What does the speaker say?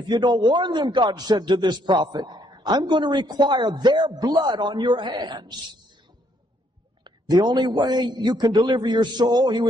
If you don't warn them, God said to this prophet, I'm going to require their blood on your hands. The only way you can deliver your soul, he